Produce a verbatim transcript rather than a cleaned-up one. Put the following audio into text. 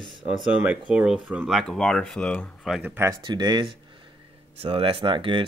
On some of my coral from lack of water flow for like the past two days. So that's not good.